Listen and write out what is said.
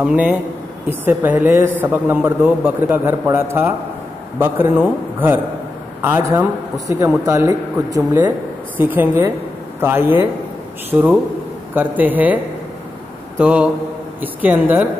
हमने इससे पहले सबक नंबर 2 बक्र का घर पढ़ा था, बक्रनु घर। आज हम उसी के मुतालिक कुछ जुमले सीखेंगे, तो आइए शुरू करते हैं। तो इसके अंदर।